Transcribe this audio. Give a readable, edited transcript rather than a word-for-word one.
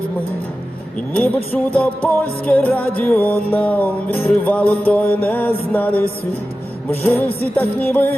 Ми. І ніби чудо польське радіо нам відкривало той незнаний світ. Ми жили всі так, ніби.